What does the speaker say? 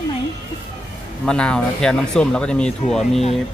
มะนาวนะแทนน้ำส้มแล้วก็จะมีถั่วมี